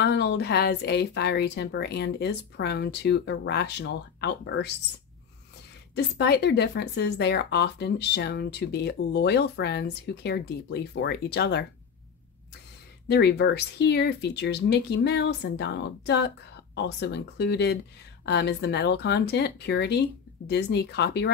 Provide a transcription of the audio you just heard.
Donald has a fiery temper and is prone to irrational outbursts. Despite their differences, they are often shown to be loyal friends who care deeply for each other. The reverse here features Mickey Mouse and Donald Duck. Also included is the metal content, purity, Disney copyright.